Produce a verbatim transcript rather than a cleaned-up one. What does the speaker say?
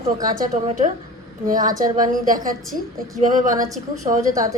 কাঁচা টমেটো আচার বানিয়ে দেখাচ্ছি। তা কীভাবে বানাচ্ছি খুব সহজে তাড়াতাড়ি।